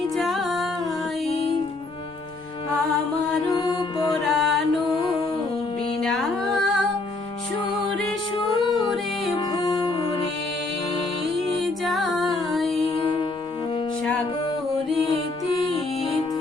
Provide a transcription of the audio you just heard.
যায়। আমারও পরানো বিনা সুরে সুরে ভরে যায়। সাগরে।